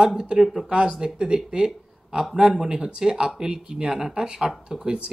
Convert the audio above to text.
ভেতরে প্রকাশ দেখতে দেখতে আপনার মনে হচ্ছে আপেল কিনে আনাটা সার্থক হয়েছে।